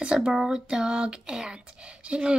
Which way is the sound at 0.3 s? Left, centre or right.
Centre.